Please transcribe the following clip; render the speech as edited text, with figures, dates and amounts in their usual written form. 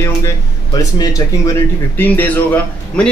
होंगे और इसमें checking warranty 15 days होगा।